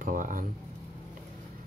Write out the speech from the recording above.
Bawaan.